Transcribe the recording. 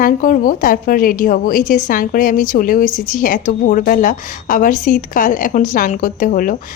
স্নান করব, তারপর রেডি হব। এই যে স্নান করে আমি চলেও এসেছি, এত ভোরবেলা, আবার শীতকাল, এখন স্নান করতে হলো।